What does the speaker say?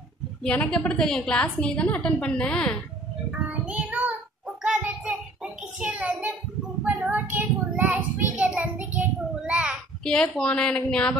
எனக்கு எப்படி தெரியும்? கிளாஸ் நீ தானே அட்டன் பண்ண. நீனும் உட்காந்துட்டு கிச்சன்ல இருந்து குக் பண்ணுவா, கேட்கும்ல, ஸ்பீக்கர்ல இருந்து கேட்கும்ல. கேட்கும், ஆனால் எனக்கு ஞாபகம்.